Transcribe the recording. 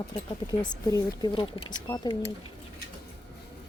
Наприклад, якийсь період півроку поспати в ній.